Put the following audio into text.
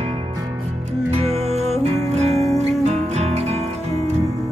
No.